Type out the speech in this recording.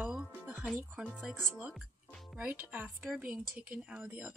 The honey cornflakes look right after being taken out of the oven.